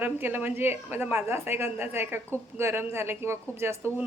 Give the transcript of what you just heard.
गरम केलं म्हणजे माझा असा एक अंदाज आहे का खूप गरम झालं किंवा खूप जास्त ऊन.